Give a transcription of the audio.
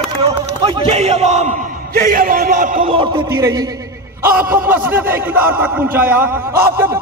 और यही अवाम आपको वोट देती रही, आपको मसनद इक़्तिदार तक पहुंचाया, आपके।